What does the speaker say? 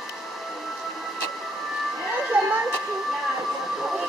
There's a monkey.